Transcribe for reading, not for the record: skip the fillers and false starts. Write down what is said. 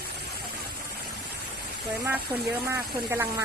สวยมากคนเยอะมากคนกำลังมา